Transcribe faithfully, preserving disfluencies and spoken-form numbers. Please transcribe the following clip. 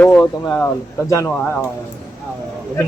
તમે આ પ્રજાનો આ- આ-